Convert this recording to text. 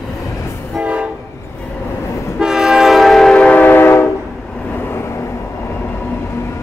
(no speech)